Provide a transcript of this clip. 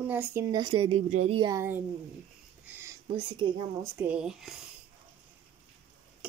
Unas tiendas de librería, pues que digamos que.